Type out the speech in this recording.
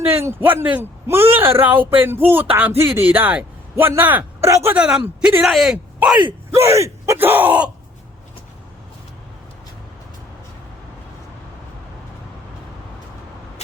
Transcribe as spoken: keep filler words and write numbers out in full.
หนึ่งวันหนึ่งเมื่อเราเป็นผู้ตามที่ดีได้ วันหน้าเราก็จะทำที่ดีได้เอง ไปลุยปะโถ